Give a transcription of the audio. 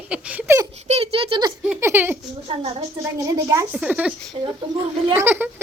തിരിച്ചു വെച്ചിട്ടുണ്ട്. കണ്ണട വെച്ചത് എങ്ങനെയുണ്ട് ഗായ്സ്? ഒട്ടും കുറുമ്പില്ല.